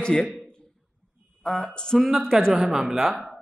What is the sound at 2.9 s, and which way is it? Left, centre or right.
Speech, centre.